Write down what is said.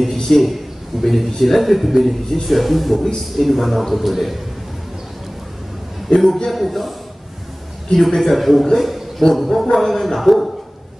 Benefisie, pou benefisie Lenn, me pou benefisie sirtou Moris e nou bann antreprener. E mo bien kontan ki nou pe fer progre. Bon, nou pa ankor ariv a enn lakor.